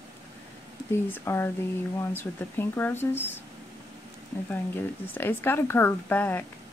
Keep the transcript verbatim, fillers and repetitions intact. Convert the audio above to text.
These are the ones with the pink roses. If I can get it to stay. It's got a curved back.